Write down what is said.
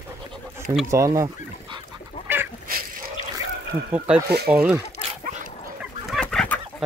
Sớm gió nó. Phúc cái phúc ó luôn.